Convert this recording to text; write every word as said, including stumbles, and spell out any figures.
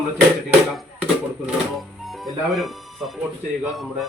നമ്മൾ ചെടിച്ചട്ടികളെല്ലാം കൊടുക്കുന്നത്. അപ്പോൾ എല്ലാവരും സപ്പോർട്ട് ചെയ്യുക നമ്മുടെ.